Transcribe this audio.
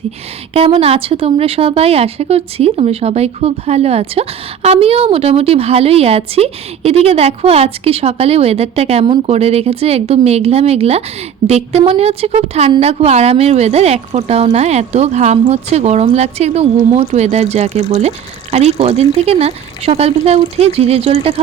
কেমন আছো তোমরা সবাই? আশা করছি তোমরা সবাই খুব ভালো আছো। আমিও মোটামুটি ভালোই আছি। এদিকে দেখো আজকে সকালে ওয়েদারটা কেমন করে রেখেছে, একদম মেঘলা মেঘলা। দেখতে মনে হচ্ছে খুব ঠান্ডা, খুব আরামের ওয়েদার, এক ফোঁটাও না। এত ঘাম হচ্ছে, গরম লাগছে, একদম গুমোট ওয়েদার যাকে বলে। আর এই কদিন থেকে না সকালবেলা উঠে জিরে জলটা।